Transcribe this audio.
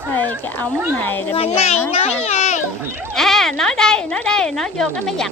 Thay cái ống này rồi bây giờ nói À, nói đây, nói đây, nói vô cái máy giặt.